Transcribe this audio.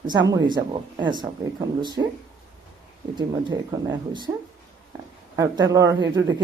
জামৰি যাব। এয়া চাওক, এইখন লুচি ইতিমধ্যে এইখনে হৈছে। আৰু তেলৰ সেইটো দেখি।